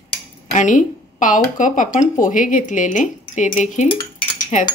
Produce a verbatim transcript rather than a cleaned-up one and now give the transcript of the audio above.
आणि पाव कप आपण पोहे घेतलेले ते देखील ह्यात.